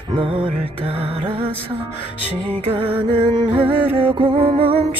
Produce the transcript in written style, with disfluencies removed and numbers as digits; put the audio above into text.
너를 따라서 시간은 흐르고.